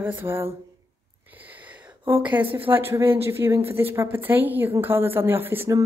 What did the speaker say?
As well. Okay, so if you'd like to arrange a viewing for this property, you can call us on the office number.